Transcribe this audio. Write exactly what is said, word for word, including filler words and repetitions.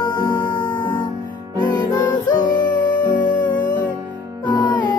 In the sweet by.